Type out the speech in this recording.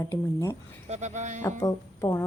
മുന്നേ. അപ്പോൾ പോണ.